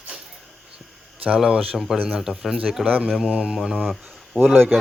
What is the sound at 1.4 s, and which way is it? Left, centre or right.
A man's voice, centre.